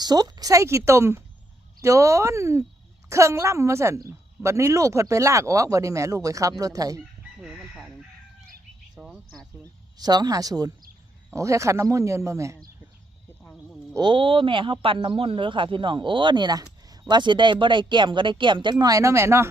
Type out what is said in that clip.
สุบใส่ขี้ตม จนเครื่องล่ำมาสั่นบัดนี้ลูกเพิ่นไปลากออกบัดนี้แม่ลูกไปขับรถไถ มือมันผ่าน250 250โอ้เฮ็ดขันน้ำมนต์ยืนบ่แม่ เฮ็ดอ่างน้ำมนต์ โอ้แม่เฮาปั่นน้ำมนต์เลยค่ะ พี่น้องโอ้นี่นะว่าสิได้บ่ได้แก้มก็ได้แก้มจักหน่อยเนาะแม่เนาะ